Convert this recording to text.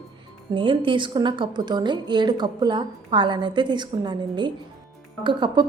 నేను తీసుకున్న కప్పుతోనే 7 కప్పుల పాలనైతే తీసుకున్నానండి. ఒక కప్పు.